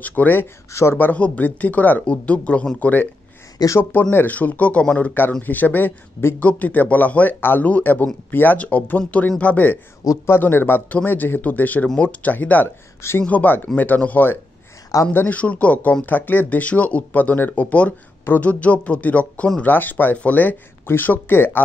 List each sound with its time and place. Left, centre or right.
0.0 s speech: left
3.6 s speech: left
3.9 s speech: left
10.2 s speech: left
12.6 s speech: left